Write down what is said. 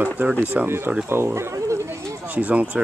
30 something, 34. She's on